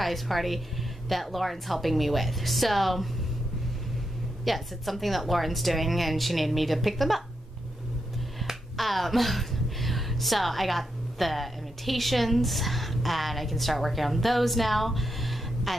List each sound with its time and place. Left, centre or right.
0.0 s a woman's voice: centre
4.5 s a woman's voice: centre
8.7 s a woman's voice: centre